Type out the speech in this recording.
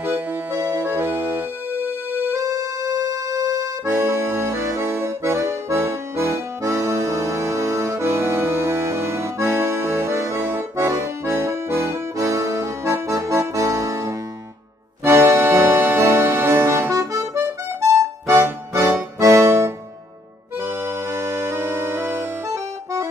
(no speech)